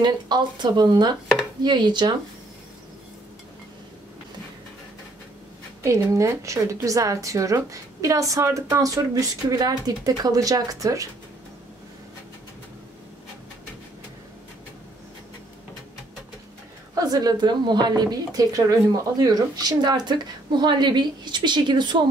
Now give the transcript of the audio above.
Alt tabanına yayacağım. Elimle şöyle düzeltiyorum. Biraz sardıktan sonra bisküviler dipte kalacaktır. Hazırladığım muhallebiyi tekrar önüme alıyorum. Şimdi artık muhallebi hiçbir şekilde soğumadan